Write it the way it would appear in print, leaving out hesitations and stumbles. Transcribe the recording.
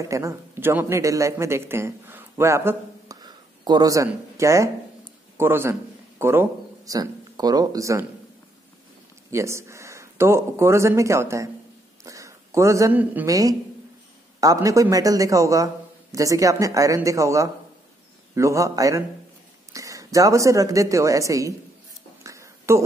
है ना जो हम अपने डेली लाइफ में देखते हैं, वह है आपका कोरोजन। क्या है? Corrosion, corrosion, corrosion, yes. तो कोरोजन में क्या होता है? कोरोजन में आपने कोई मेटल देखा होगा, जैसे कि आपने आयरन देखा होगा, लोहा, आयरन, जब आप उसे रख देते हो ऐसे ही तो।